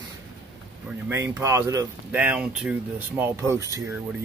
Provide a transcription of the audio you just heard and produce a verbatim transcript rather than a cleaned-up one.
From your main positive down to the small post here with a